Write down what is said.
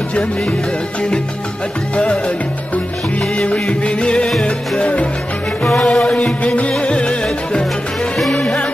جميلة، كنت أتفائل كل شي والبنيته البنيته.